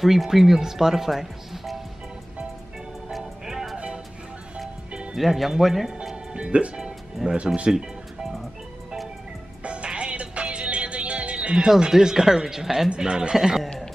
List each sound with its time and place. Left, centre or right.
0.0 s speech: centre
3.1 s music: centre
3.7 s music: right
5.1 s speech: centre
6.3 s speech: right
7.2 s speech: centre
7.7 s music: centre
9.6 s music: right
11.5 s speech: centre
12.9 s speech: right